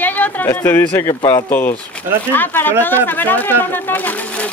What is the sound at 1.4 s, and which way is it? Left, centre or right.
Speech, left.